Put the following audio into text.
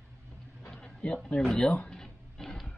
Yep, there we go.